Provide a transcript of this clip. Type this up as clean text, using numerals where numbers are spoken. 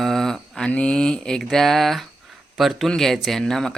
आणि एकदा परतून घ्यायचं यांना.